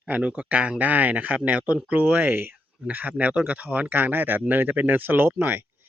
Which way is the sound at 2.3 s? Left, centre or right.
Right.